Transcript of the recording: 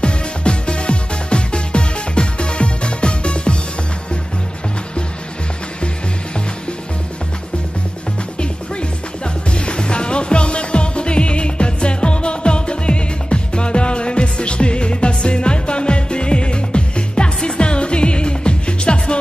Increase the Kao grom me pogodi kad se ovo dogodi, ma da li misliš ti da si najpametniji, da si znao ti šta smo.